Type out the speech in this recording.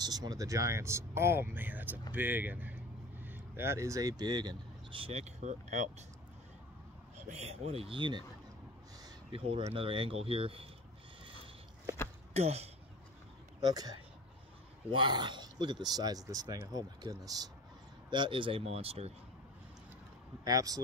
Just one of the giants. Oh man, that's a big one. That is a big one. Check her out. Oh, man, what a unit. Behold her another angle here. Go. Okay. Wow. Look at the size of this thing. Oh my goodness. That is a monster. Absolutely.